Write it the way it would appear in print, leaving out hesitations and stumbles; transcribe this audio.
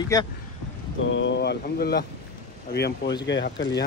ठीक है, तो अल्हम्दुलिल्लाह अभी हम पहुंच गए हकल। यहाँ।